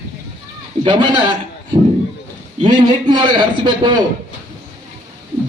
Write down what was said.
ಗಮನ ಈ ನಿಟ್ಟಿನೊಳಗೆ ಹರಿಸಬೇಕು.